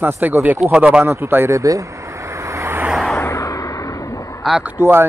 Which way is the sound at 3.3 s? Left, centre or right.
Left.